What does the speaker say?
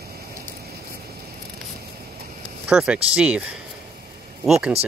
Perfect. Steve Wilkinson.